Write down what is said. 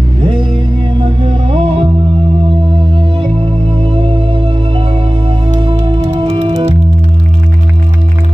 Ленинград.